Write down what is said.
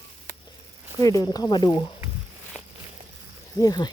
ก็เลยเดินเข้ามาดู เนี่ยค่ะ